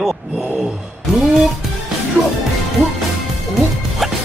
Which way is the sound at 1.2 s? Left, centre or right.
Centre.